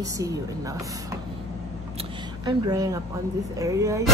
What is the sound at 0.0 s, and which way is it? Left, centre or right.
Speech, centre.